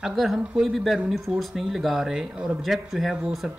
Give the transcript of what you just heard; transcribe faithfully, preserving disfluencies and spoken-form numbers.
अगर हम कोई भी बैरूनी फोर्स नहीं लगा रहे और ऑब्जेक्ट जो है वो।